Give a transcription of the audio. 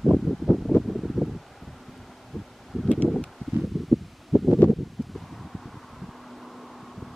(no speech)